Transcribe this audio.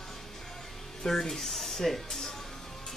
36.